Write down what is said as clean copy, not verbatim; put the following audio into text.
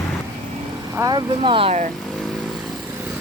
Arbimar.